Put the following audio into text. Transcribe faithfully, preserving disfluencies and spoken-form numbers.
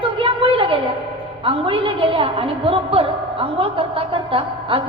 दोघी आंघोळीला गेल्या. आंघोळीला गेल्या आणि बरोबर आंघोळ करता करता.